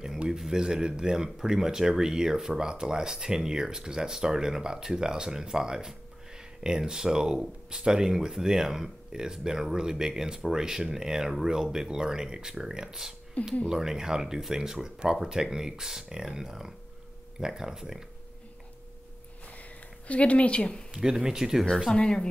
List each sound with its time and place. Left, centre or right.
0.4 s speech: centre
20.1 s speech: left
20.9 s speech: centre
21.9 s speech: centre